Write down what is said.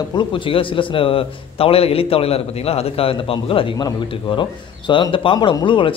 புழு பூச்சிகள், சில சில தவளையில் எலி தவளைலாம் இருக்குது பார்த்தீங்களா, அதுக்காக இந்த பாம்புகள் அதிகமாக நம்ம வீட்டுக்கு வரும். ஸோ இந்த பாம்போட முழு வளர்ச்சி.